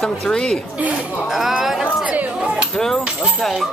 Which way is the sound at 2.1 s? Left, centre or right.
Right.